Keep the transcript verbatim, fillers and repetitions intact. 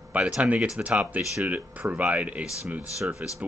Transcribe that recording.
By the time they get to the top, they should provide a smooth surface. But